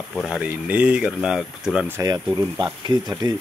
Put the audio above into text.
Hari ini karena kebetulan saya turun pagi, jadi.